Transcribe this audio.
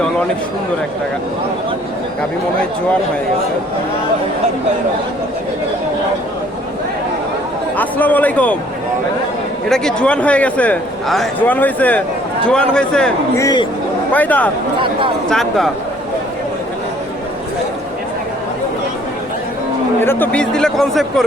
অনেক সুন্দর একটা গাভী, মনে হয় জোয়ান হয়ে গেছে। আসসালামু আলাইকুম। এটা কি জোয়ান হয়ে গেছে? জোয়ান হয়েছে, জোয়ান হয়েছে। কয় দাঁত? চার দাঁত। এটা তো বীজ দিলে কনসেপ্ট করবে।